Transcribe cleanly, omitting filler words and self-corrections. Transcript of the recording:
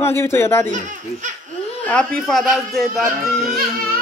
Go and give it to your daddy. Happy Father's Day, Daddy.